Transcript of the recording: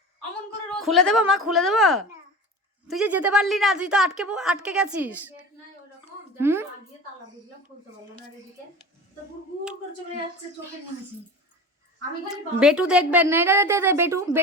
অমন করে রোজ। খুলে দেবো মা, খুলে দেবো? তুই যে যেতে পারলি না, তুই তো আটকে আটকে গেছিস। হুম। বেটু দেখবেন না, এটা দে দে বেটু।